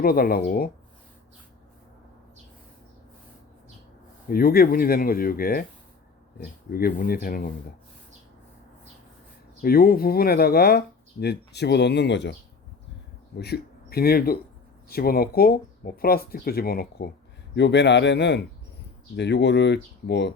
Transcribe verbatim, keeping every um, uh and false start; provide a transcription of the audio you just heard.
뚫어달라고. 요게 문이 되는 거죠. 요게. 예, 요게 문이 되는 겁니다. 요 부분에다가 이제 집어넣는 거죠. 뭐 휴, 비닐도 집어넣고 뭐 플라스틱도 집어넣고, 요 맨 아래는 이제 요거를 뭐.